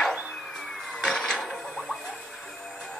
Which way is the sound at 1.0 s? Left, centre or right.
Centre.